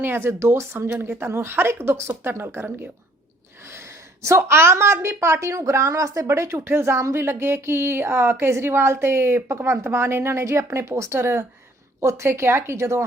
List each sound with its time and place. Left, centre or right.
0.0 s speech: right
0.9 s speech: right
3.7 s speech: right
6.7 s speech: right
11.2 s speech: right